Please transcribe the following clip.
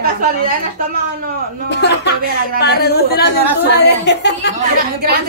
Casualidad en el estómago no tuviera grande. Para reducir la cintura. Grande.